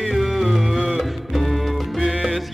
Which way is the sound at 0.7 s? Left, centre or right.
Centre.